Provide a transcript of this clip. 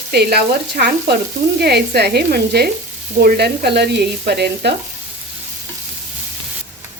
तेलावर छान परतून घ्यायचं आहे, म्हणजे गोल्डन कलर येईपर्यंत.